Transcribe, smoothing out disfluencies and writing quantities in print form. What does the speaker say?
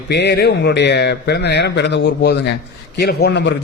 பேரு, உங்களுடைய பிறந்த நேரம், பிறந்த ஊர் போதுங்க. கீழே ஃபோன் நம்பருக்கு.